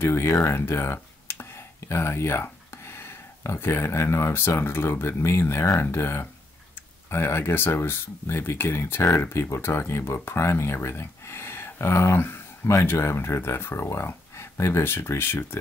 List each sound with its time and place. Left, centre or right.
0.0 s speech: left
0.9 s a sound: left
2.8 s speech: left
9.6 s speech: left